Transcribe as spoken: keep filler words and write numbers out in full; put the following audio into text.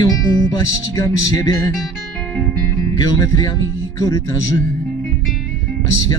Łba ścigam siebie geometriami korytarzy, a świat.